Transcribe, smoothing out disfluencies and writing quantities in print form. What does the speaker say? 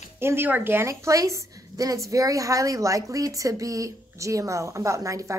In the organic place, then it's very highly likely to be GMO. I'm about 95%